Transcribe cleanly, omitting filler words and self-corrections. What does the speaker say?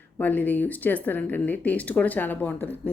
వాళ్ళు ఇది use చేస్తారంటండి. Taste కూడా చాలా బాగుంటుంది.